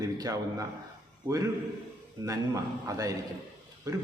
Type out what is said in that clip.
ലഭിക്കാവുന്ന ഒരു നന്മ അതായിരിക്കും. ഒരു.